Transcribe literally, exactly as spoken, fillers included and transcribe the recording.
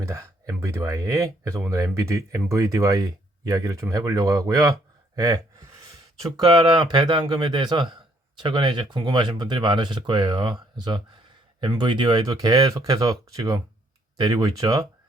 엔브이디와이. 그래서 오늘 엔비디, 엔브이디와이 이야기를 좀 해보려고 하고요. 예, 주가랑 배당금에 대해서 최근에 이제 궁금하신 분들이 많으실 거예요. 그래서 엔브이디와이도 계속해서 지금 내리고 있죠.